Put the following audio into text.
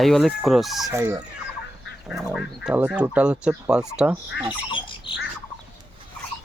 শাহিওয়ালের ক্রস। শাহিওয়াল। তাহলে টোটাল হচ্ছে পাঁচটা। পাঁচটা।